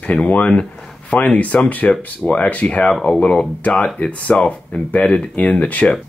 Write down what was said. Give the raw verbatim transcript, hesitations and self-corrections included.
Pin one. Finally, some chips will actually have a little dot itself embedded in the chip.